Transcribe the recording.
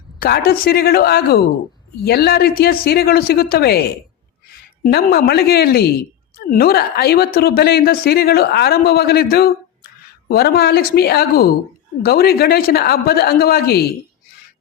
Cotton ಸೀರೆಗಳು ಹಾಗೂ ಎಲ್ಲ ರೀತಿಯ ಸೀರೆಗಳು ಸಿಗುತ್ತವೆ. ನಮ್ಮ ಮಳಿಗೆಯಲ್ಲಿ 150 ರು ಬೆಲೆಯಿಂದ ಸೀರೆಗಳು ಆರಂಭವಾಗಲಿದ್ದು, ವರಮಹಾಲಕ್ಷ್ಮಿ ಹಾಗೂ ಗೌರಿ ಗಣೇಶನ ಹಬ್ಬದ ಅಂಗವಾಗಿ.